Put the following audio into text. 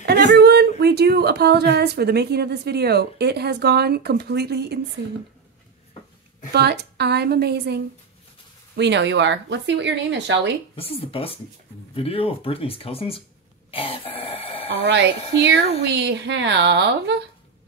And everyone, we do apologize for the making of this video. It has gone completely insane. But I'm amazing. We know you are. Let's see what your name is, shall we? This is the best video of Brittany's cousins ever. All right, here we have...